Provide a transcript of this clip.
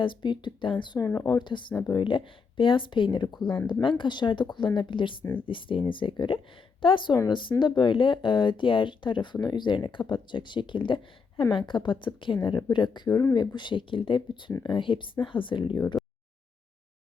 Biraz büyüttükten sonra ortasına böyle beyaz peyniri kullandım. Ben kaşar da kullanabilirsiniz isteğinize göre. Daha sonrasında böyle diğer tarafını üzerine kapatacak şekilde hemen kapatıp kenara bırakıyorum ve bu şekilde bütün hepsini hazırlıyorum.